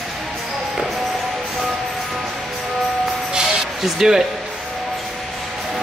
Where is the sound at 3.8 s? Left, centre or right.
Centre.